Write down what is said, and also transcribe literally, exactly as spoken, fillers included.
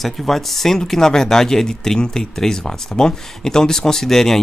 Watts, sendo que na verdade é de trinta e três watts, tá bom? Então desconsiderem aí.